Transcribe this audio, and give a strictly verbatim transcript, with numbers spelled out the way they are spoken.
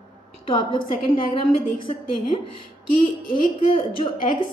तो आप लोग सेकंड डायग्राम में देख सकते हैं कि एक जो एग।